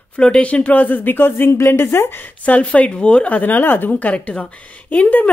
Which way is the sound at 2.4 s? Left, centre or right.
Left.